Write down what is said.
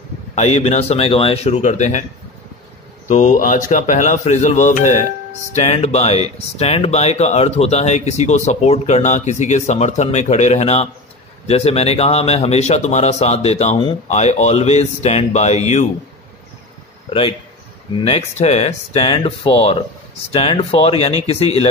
आइए बिना समय गंवाए शुरू करते हैं। तो आज का पहला फ्रेजल वर्ब है stand by. Stand by का अर्थ होता है किसी को सपोर्ट करना, किसी के समर्थन में खड़े रहना। जैसे मैंने कहा मैं हमेशा तुम्हारा साथ देता हूं, I always stand by you, right. Next है stand for. Stand for यानी किसी